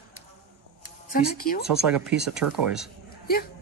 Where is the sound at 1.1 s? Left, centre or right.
Left.